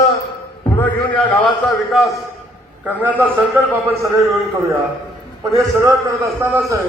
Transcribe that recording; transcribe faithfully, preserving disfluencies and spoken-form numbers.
पुढे घेऊन या गावाचा विकास करण्याचा संकल्प आपण सगळे मिळून करूया. पण हे सगळं करत असताना साहेब.